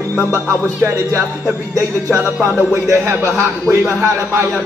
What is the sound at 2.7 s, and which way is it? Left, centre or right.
A man's voice, right.